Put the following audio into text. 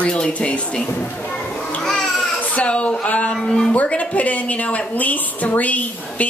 Really tasty. So we're going to put in, you know, at least 3 big.